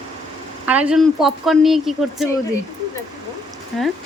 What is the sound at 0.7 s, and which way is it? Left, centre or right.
Speech, centre.